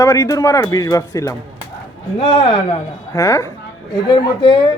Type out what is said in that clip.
আবার ইঁদুর মারার বিষ ভাবছিলাম। না না না। হ্যাঁ, এদের মধ্যে।